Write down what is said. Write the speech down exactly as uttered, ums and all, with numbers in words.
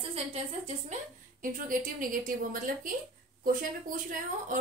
ऐसे सेंटेंसेस जिसमें interrogative negative हो, मतलब कि क्वेश्चन भी पूछ रहे हो और।